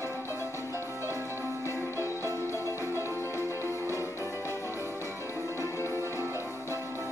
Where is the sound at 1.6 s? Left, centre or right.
Left.